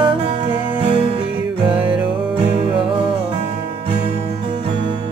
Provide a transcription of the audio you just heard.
Can be right or wrong.